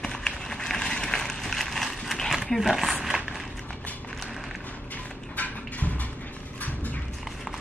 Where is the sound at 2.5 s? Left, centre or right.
Centre.